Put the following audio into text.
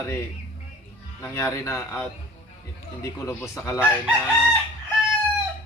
Nangyari na at hindi ko lubos akalain na.